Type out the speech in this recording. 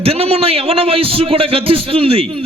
దినమున యవన వయస్సు కూడా గతిస్తుంది.